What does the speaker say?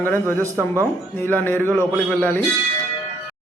ధ్వజస్తంభం. ఇలా నేరుగా లోపలికి వెళ్ళాలి.